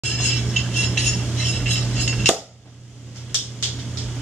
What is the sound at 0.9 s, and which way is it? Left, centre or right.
Cutlery, centre.